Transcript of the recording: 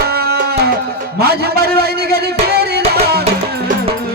माझी मरवाई निघाली फेरीला.